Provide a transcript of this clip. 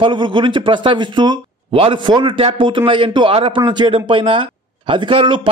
పలువురు గురించి ప్రస్తావిస్తూ వారు ఫోన్లు ట్యాప్ అవుతున్నాయంటూ ఆరోపణలు చేయడంపైన అధికారులు.